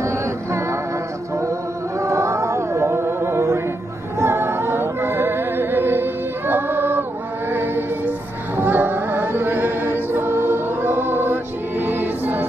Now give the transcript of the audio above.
Cattle following the maid always, the little Lord Jesus.